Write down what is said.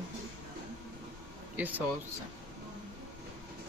И соусы.